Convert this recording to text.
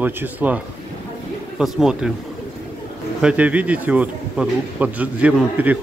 Числа. Посмотрим. Хотя, видите, вот под подземным переходом.